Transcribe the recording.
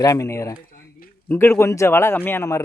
மீன் ஏறேன். இங்கிட்டு கொஞ்சம் வலை கம்மியான மாதிரி.